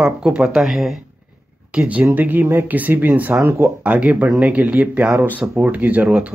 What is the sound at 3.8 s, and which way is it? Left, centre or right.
Speech, right.